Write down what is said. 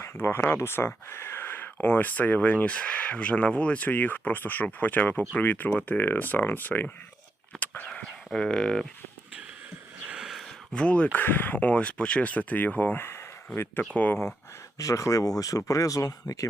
2 градуса. Ось це я виніс вже на вулицю їх, просто щоб хоча б попровітрювати сам цей вулик. Ось, почистити його від такого жахливого сюрпризу, який.